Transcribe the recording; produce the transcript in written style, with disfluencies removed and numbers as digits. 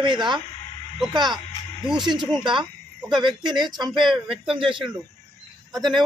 మీద ఒక దూషించుకుంటా ఒక వ్యక్తిని చంపే వ్యక్తం చేసిండు. అతను.